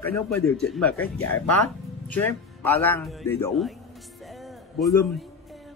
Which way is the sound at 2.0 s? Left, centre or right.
Centre.